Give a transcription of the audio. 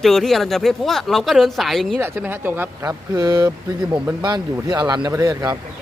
เจอที่อรัญญประเทศเพราะว่าเราก็เดินสายอย่างนี้แหละใช่ไหมฮะโจครับ ครับคือจริงๆผมเป็นบ้านอยู่ที่อรัญญประเทศครับ